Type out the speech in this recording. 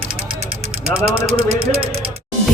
দাদা মানে কোনো মেয়ে ছেলে?